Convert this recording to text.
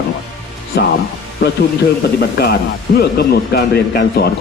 3. ประชุมเชิงปฏิบัติการเพื่อกำหนดการเรียนการสอน